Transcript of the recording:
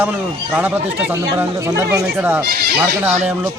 ప్రాణప్రతిష్ఠ సందర్భంగా ఇక్కడ మార్కండేయ ఆలయంలో.